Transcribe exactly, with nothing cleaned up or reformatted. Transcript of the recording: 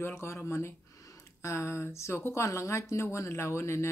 Duel kɔrɔ mani. Uh, so ku kon la ngach ne won la won.